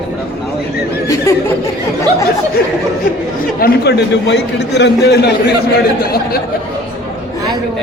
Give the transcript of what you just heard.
ಅನ್ಕೊಂಡೆ ನೀವು ಮೈಕ್ ಹಿಡಿತೀರ ಅಂತೇಳಿ ನಾವು ರೀಲ್ಸ್ ಮಾಡಿದ್ದು. ಆದರೂ.